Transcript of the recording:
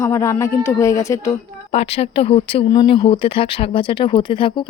আমার রান্না কিন্তু হয়ে গেছে। তো পাট শাকটা হচ্ছে উনুনে হতে থাক, শাক ভাজাটা হতে থাকুক।